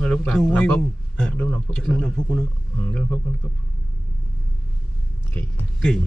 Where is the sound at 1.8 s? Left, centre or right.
Left.